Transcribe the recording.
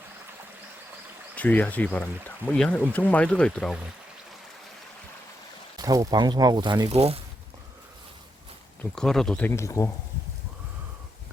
주의하시기 바랍니다. 뭐 이 안에 엄청 많이 들어가 있더라고. 타고 방송하고 다니고 좀 걸어도 댕기고.